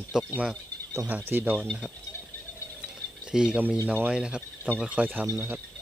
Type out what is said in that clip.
ตกมากต้องหาที่ดอนนะครับ ที่ก็มีน้อยนะครับ ต้องค่อยๆทำนะครับ